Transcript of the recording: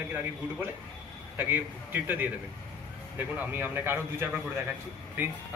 তাকে গুড বলে তাকে ট্রিটটা দিয়ে দেবেন। দেখুন, আমি আপনাকে আরও দু চারবার করে দেখাচ্ছি। প্রিন্স।